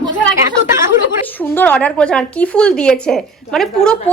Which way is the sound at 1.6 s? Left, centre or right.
Centre.